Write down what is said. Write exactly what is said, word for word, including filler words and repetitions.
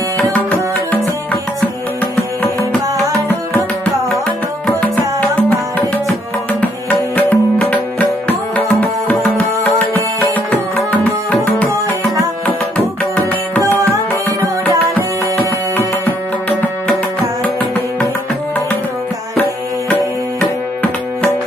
ঘোর জেগেছে বারুণ কনক চাপার চোখে। মুহু মুহু বলে কুহু কুহু কোয়েলা মুকুলিত আমের ডালে, গান রেখে ফুলের কানে।